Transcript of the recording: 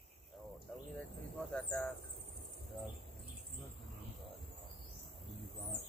Oh, the way that trees must attack. Yeah, I believe.